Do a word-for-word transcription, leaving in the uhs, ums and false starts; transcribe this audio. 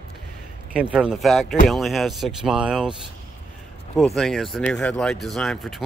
Came from the factory, only has six miles. Cool thing is the new headlight design for twenty.